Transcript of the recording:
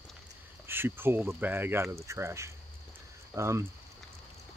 She pulled a bag out of the trash.